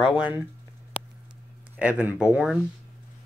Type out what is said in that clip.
Rowan, Evan Bourne.